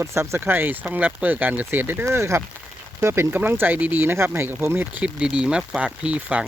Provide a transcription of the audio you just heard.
ด Subscribe ช่องแรปเปอร์การเกษตรได้เด้อครับ เพื่อเป็นกำลังใจดีๆนะครับให้กับผมเฮ็ดคลิปดีๆ มาฝากพี่ฝาก